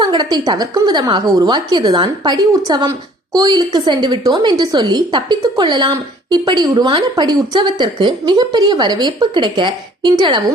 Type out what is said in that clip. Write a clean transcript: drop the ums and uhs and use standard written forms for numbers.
சங்கடத்தை தவிர்க்கும் விதமாக உருவாக்கியதுதான் படி உற்சவம். கோயிலுக்கு சென்று விட்டோம் என்று சொல்லி தப்பித்துக் கொள்ளலாம். இப்படி உருவான படி உற்சவத்திற்கு மிகப்பெரிய வரவேற்பு கிடைக்க இன்றளவும்.